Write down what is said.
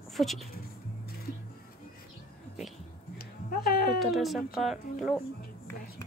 Fuchi. Ok. Tratar de sacarlo.